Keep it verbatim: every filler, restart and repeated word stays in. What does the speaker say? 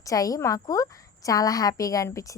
వచ్చాయి మాకు. చాలా హ్యాపీగా అనిపించింది.